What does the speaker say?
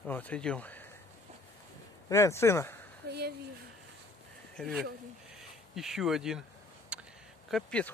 Вот, идем. Глянь, сына. Я вижу. Еще один. Еще один. Капец.